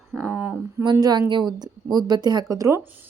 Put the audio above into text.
ಮಂಜು ಹಂಗೆ ಊದ್ಬತ್ತಿ ಹಾಕಿದ್ರು.